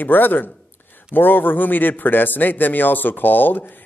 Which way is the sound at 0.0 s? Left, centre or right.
Left.